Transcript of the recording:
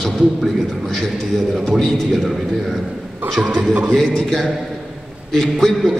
Pubblica, tra una certa idea della politica, tra una certa idea di etica e quello che